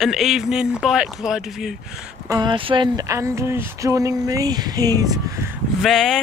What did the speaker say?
An evening bike ride with you. My friend Andrew's joining me. He's there.